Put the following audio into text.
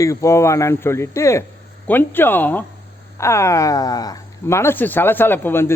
போவானான்னு சொல்லிட்டு கொஞ்சம் மனசு சலசலப்பு வந்து.